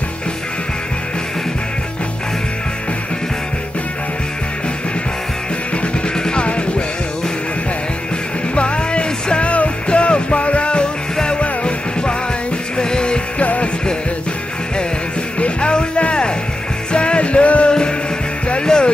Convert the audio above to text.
I will hang myself tomorrow, they will find me, 'cause this is the only solution.